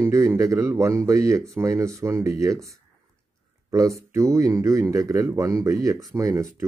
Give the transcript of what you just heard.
Into integral 1 by x minus 1 dx plus 2 into integral 1 by x minus 2.